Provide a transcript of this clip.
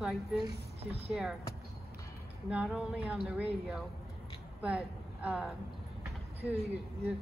Like this to share, not only on the radio, but to the